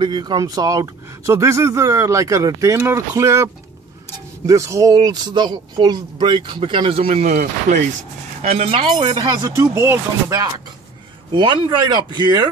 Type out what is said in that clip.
It comes out. So this is like a retainer clip. This holds the whole brake mechanism in place. And now it has a two bolts on the back. One right up here.